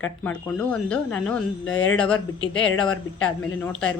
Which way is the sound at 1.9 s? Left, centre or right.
Centre.